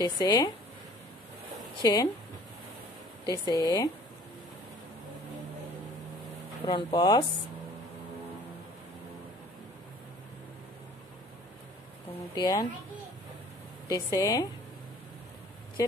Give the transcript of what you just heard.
DC, chain, DC, front post, kemudian DC, chain.